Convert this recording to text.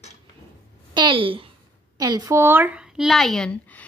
L. L for lion.